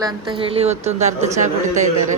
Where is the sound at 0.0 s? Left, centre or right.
Centre.